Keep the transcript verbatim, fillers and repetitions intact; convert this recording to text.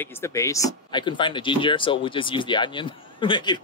Is the base. I couldn't find the ginger, so we just use the onion. Make it.